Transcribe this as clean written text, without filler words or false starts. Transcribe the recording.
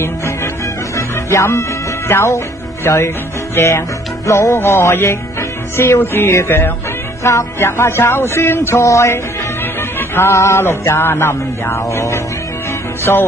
飲酒最正老鵝翼，燒豬腳，鴨入啊炒酸菜，蝦碌炸冧油。酥。